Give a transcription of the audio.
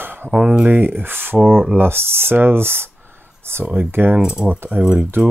Only 4 last cells. So again, what I will do,